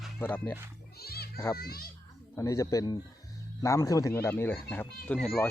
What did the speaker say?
ระดับเนี้ย นะครับ ตอนนี้จะเป็น น้ำมันขึ้นมาถึงระดับนี้เลยนะครับจนเห็นรอย